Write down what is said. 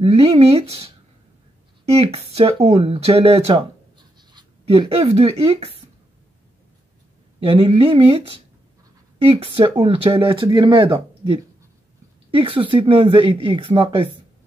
Limite x تؤول 3 ديال f de x، يعني limite x تؤول 3 ديال ماذا؟ ديال x أس 2 زائد x ناقص.